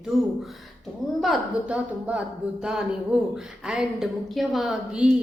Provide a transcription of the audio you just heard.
ತುಂಬ ಅದ್ಭುತ, ತುಂಬ ಅದ್ಭುತ ನೀವು. ಆ್ಯಂಡ್ ಮುಖ್ಯವಾಗಿ.